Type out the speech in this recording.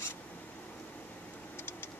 (no speech)